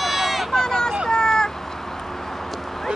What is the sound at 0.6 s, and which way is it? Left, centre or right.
Speech, left.